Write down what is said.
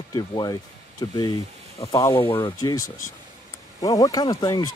Way to be a follower of Jesus. Well, what kind of things